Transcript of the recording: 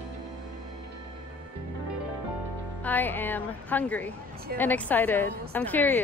I am hungry and excited. I'm curious.